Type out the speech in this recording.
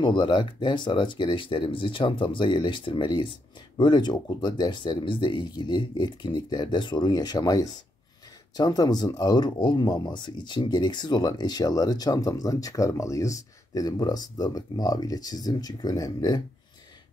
Olarak ders araç gereçlerimizi çantamıza yerleştirmeliyiz. Böylece okulda derslerimizle ilgili etkinliklerde sorun yaşamayız. Çantamızın ağır olmaması için gereksiz olan eşyaları çantamızdan çıkarmalıyız. Dedim, burası da maviyle çizdim çünkü önemli.